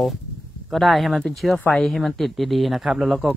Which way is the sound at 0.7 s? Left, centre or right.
Centre.